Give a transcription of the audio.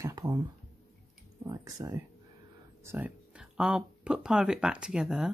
Cap on, like so. So I'll put part of it back together.